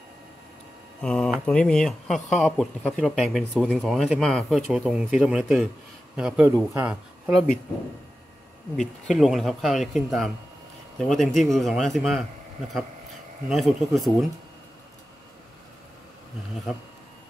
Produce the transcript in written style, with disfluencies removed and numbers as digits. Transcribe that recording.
ตรงนี้มีค่า output นะครับที่เราแปลงเป็น0ถึง255เพื่อโชว์ตรง serial monitor นะครับ เพื่อดูค่า ถ้าเราบิด บิดขึ้นลงนะครับ ค่าจะขึ้นตาม แต่ว่าเต็มที่ก็คือ255นะครับ น้อยสุดก็คือ0นะครับ